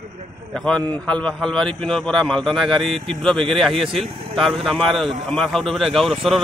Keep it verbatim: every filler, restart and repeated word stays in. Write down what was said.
এখন শাল শালবাৰী পিনৰ পৰা মালটানা গাড়ী তীব্ৰ বেগেৰে আহি আছিল। তাৰপিছত আমাৰ আমাৰ সাউদভিটা গাঁৱৰ ওচৰৰ।